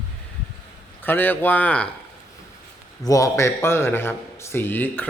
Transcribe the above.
เขาเรียกว่า wallpaper นะครับ สี